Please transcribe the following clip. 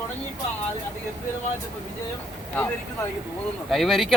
തുടങ്ങിയപ്പോ അതിഗംഭീരമായിട്ട് ഇപ്പൊ വിജയം കൈവരിക്കുന്നതാണ് എനിക്ക് തോന്നുന്നത്. കൈവരിക്കണം.